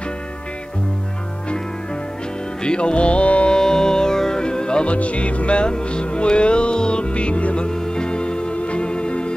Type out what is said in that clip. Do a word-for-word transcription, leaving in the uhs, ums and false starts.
The award of achievement will be given.